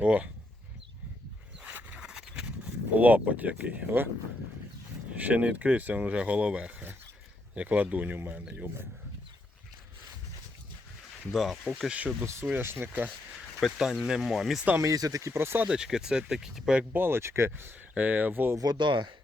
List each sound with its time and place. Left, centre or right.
0.0 s speech: centre
1.6 s a sound: centre
2.9 s speech: right
5.1 s speech: centre
11.3 s speech: centre
11.9 s speech: centre
12.2 s speech: right
13.7 s speech: centre
14.8 s speech: right
15.3 s speech: right
15.6 s speech: centre
16.9 s speech: right
17.7 s speech: right
18.5 s speech: right